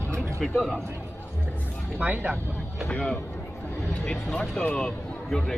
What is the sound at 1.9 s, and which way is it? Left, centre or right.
Speech, right.